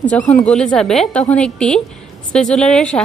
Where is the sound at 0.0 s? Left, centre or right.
Centre.